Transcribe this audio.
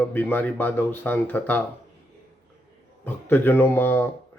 બીમારી બાદ અવસાન થતાં ભક્તજનોમાં.